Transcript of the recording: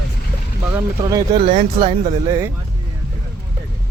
बघा मित्रांनो, इथे लेन्स लाईन झालेलं आहे.